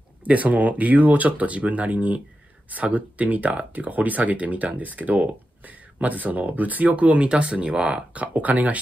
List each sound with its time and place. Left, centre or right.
0.2 s speech: right
8.1 s speech: right